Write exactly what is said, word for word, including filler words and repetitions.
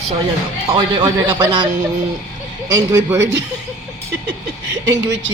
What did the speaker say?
So, yan. Pa-order-order ka pa ng Angry Bird. Angry.